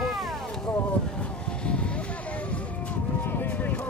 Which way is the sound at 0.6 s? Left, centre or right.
Centre.